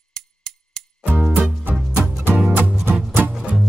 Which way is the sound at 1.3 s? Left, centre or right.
Right.